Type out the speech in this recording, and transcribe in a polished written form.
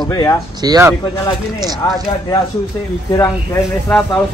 Mobil ya. Siap. Berikutnya lagi nih ada Daihatsu Jerang Grand Mesra tahun.